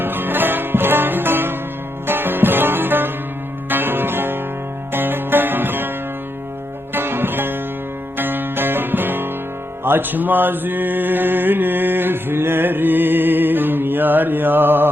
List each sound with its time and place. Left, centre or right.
0.0 s music: right
6.9 s music: right